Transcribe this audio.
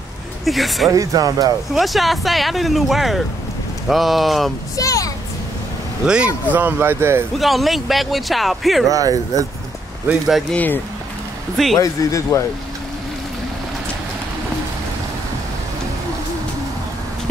What he talking about? What y'all say? I need a new word. Link, something like that. We gonna link back with y'all, period. Right, let's link back in. Z. Wait, Z, this way.